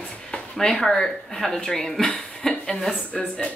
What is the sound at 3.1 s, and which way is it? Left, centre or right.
Speech, left.